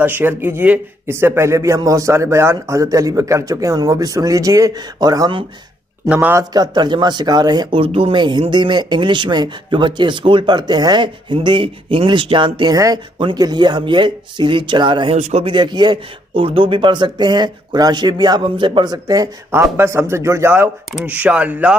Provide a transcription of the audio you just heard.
Share कीजिए। इससे पहले भी हम बहुत सारे बयान हज़रत अली पर कर चुके हैं, उनको भी सुन लीजिए। और हम नमाज का तर्जमा सिखा रहे हैं उर्दू में, हिंदी में, इंग्लिश में। जो बच्चे स्कूल पढ़ते हैं, हिंदी इंग्लिश जानते हैं, उनके लिए हम ये सीरीज चला रहे हैं, उसको भी देखिए। उर्दू भी पढ़ सकते हैं, कुरान शरीफ भी आप हमसे पढ़ सकते हैं। आप बस हमसे जुड़ जाओ, इंशाअल्लाह।